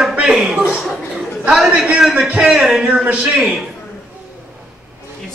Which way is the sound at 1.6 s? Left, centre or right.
Centre.